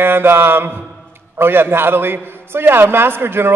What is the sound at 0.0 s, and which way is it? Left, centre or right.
A man's voice, right.